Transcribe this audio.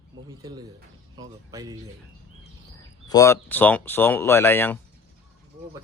บ่มีเทรลเลอร์ เราก็ไปเรื่อย พอ 200 ไร่ยัง ๆ โอ้ บ่